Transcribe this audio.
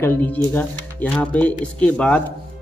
कर लीजिएगा यहाँ पे। इसके बाद।